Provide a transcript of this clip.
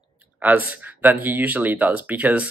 as than he usually does, because